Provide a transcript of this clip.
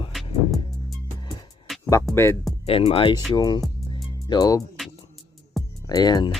Back bed and maayos yung loob. Ayan.